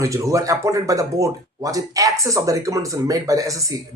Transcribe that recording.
হয়েছিল, who are appointed by the board was in excess of the recommendation made by the SSC.